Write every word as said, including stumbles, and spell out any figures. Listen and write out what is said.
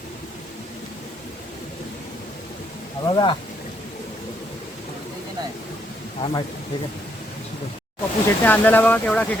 हा बघा. काय माहित, ठीक आहे. पप्पू शेटने आणलेला बघा केवढा खेकडा.